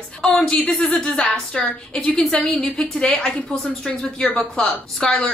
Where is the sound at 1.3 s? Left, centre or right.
Left.